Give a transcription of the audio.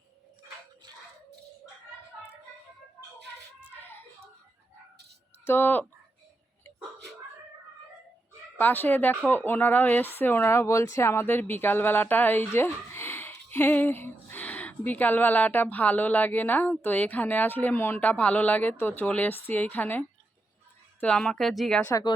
তো পাশে দেখো ওনারাও এসছে, ওনারাও বলছে আমাদের বিকালবেলাটা এই যে বিকালবেলাটা ভালো লাগে না, তো এখানে আসলে মনটা ভালো লাগে, তো চলে এসছি এইখানে। তো আমাকে জিজ্ঞাসা।